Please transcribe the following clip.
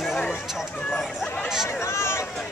Top Nevada.